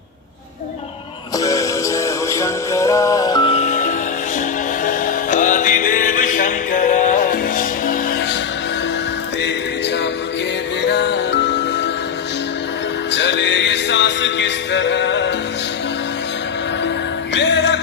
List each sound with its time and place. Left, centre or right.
1.4 s music: centre; by 8.4 s left
9.4 s music: left
13.1 s music: left
17.3 s music: left